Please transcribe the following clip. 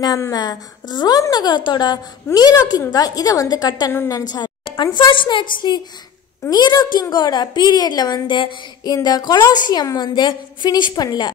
நம்ம ரோம் நகரத்தோட நீரோ கிங் தான் இதை வந்து கட்டணும்னு நினச்சாரு. அன்ஃபார்ச்சுனேட்லி நீரோ கிங்கோட பீரியடில் வந்து இந்த கொலோசியம் வந்து ஃபினிஷ் பண்ணல.